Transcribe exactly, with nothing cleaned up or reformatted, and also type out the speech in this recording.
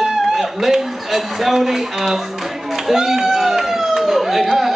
Lynn and Tony and Steve and...